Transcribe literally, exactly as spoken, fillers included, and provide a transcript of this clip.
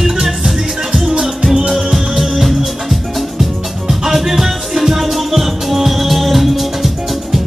Ade.